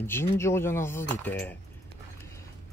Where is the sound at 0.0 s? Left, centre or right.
Centre.